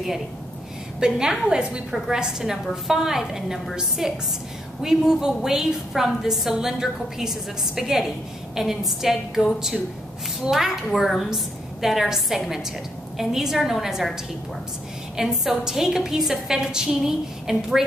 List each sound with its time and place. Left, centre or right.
0.9 s a woman's voice: centre
15.1 s a woman's voice: centre